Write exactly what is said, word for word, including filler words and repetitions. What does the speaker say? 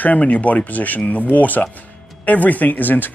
Trim and your body position in the water. Everything is interconnected.